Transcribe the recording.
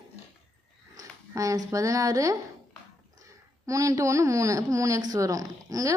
Minus 16, 3 into 1 3. அப்போ 3 X வரும். இங்கே.